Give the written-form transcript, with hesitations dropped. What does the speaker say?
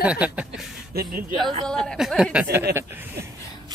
The ninja. That was a lot of words.